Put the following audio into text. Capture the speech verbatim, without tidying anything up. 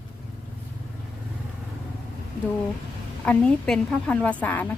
ดู อันนี้เป็นพระพันวษานะ